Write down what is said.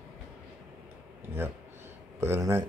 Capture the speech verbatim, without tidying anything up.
Yep. But other than that,